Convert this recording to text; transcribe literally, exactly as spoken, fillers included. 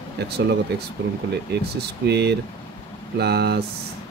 এক্সৰ লগত এক্স পূৰণ কৰিলে x square plus.